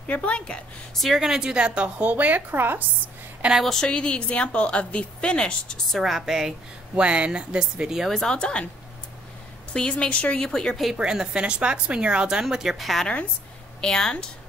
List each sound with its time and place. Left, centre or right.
0.1 s a woman's voice: centre
0.9 s a woman's voice: centre; by 2.8 s right
3.5 s a woman's voice: centre
7.0 s a woman's voice: centre
8.1 s a woman's voice: centre
8.4 s a woman's voice: centre
9.8 s a woman's voice: centre
10.9 s a woman's voice: centre